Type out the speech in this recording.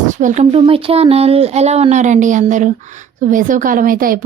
Welcome to my channel. ఎలా ఉన్నారండి అందరూ? సో వేసవికాలం అయితే.